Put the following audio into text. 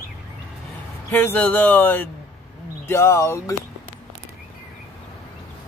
Here's a little dog.